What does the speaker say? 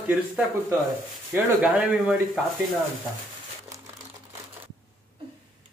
ಕಿರಿಸ್ತಾ ಕೂತವ್ರೆ, ಹೇಳು ಗಾನವಿ ಮಾಡಿದ ಕಾಫಿನ ಅಂತ.